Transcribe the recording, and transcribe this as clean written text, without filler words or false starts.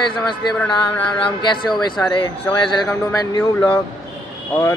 नमस्ते, प्रणाम, राम राम, कैसे हो भाई सारे? So guys welcome to my new vlog. और